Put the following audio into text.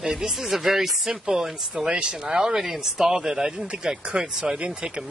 Hey, this is a very simple installation. I already installed it. I didn't think I could, so I didn't take a